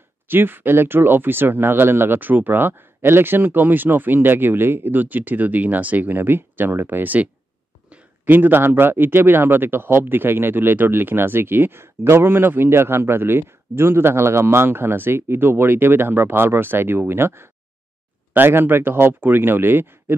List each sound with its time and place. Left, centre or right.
0.3 s a man's voice: right
8.3 s a man's voice: right